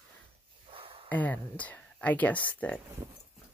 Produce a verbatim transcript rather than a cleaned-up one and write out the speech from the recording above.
And I guess that